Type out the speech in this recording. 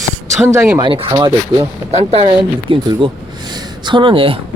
천장이 많이 강화됐고요. 단단한 느낌 들고 선은 예,